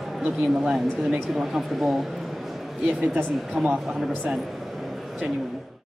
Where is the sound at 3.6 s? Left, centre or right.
Centre.